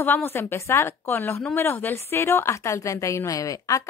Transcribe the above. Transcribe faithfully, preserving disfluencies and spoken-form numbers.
Vamos a empezar con los números del cero hasta el treinta y nueve. Acá